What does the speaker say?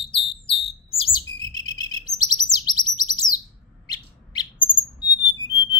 (no speech)